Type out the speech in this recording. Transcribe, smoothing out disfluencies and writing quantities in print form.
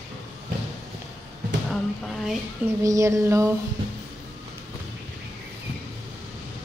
ओमफ्राय नैबे येल्ल'।